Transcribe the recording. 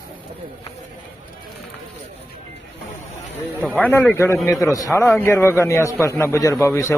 તો ફાઇનલી ખેડૂત મિત્રો, 11:30 વાગ્યાની આસપાસના બજાર ભાવ વિશે.